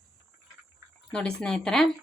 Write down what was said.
ನೋಡಿ ಸ್ನೇಹಿತರೆ.